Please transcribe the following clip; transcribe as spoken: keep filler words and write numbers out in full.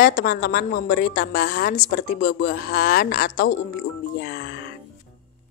Teman-teman memberi tambahan seperti buah-buahan atau umbi-umbian.